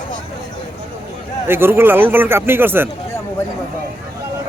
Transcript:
এই গরুগুলো লালন পালন আপনিই করছেন?